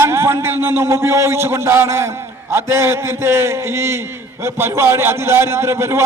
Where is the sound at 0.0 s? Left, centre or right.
Right.